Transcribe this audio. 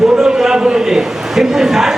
Photographer ఉంది. ఇప్పుడు.